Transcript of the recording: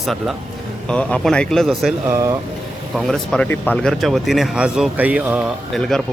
साधला. आपण ऐकलंच असेल, काँग्रेस पार्टी पालघरच्या वतीने हा जो काही एल्गार.